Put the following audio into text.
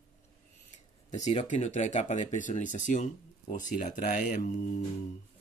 Deciros que no trae capa de personalización, o si la trae es muy